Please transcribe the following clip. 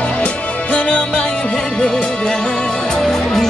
Yna mae'n hefyd.